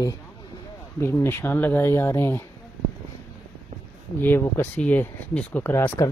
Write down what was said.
बीच में निशान लगाए जा रहे हैं। ये वो कस्सी है जिसको क्रॉस कर।